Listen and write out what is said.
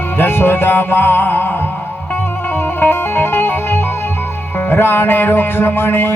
જશોદામાં Rani Rukmini.